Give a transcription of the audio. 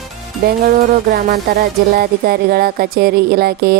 ಬೆಂಗಳೂರು ಗ್ರಾಮಾಂತರ ಜಿಲ್ಲಾಧಿಕಾರಿಗಳ ಕಚೇರಿ ಇಲಾಖೆಯ.